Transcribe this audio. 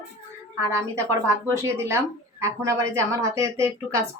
আর আমি তারপর ভাত বসিয়ে দিলাম। এখন আবার এই যে আমার হাতে হাতে একটু কাজ।